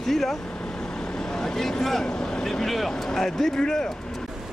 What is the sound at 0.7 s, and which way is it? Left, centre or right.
Vehicle, left.